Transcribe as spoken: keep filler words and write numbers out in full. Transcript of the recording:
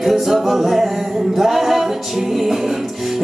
Acres of land I have achieved.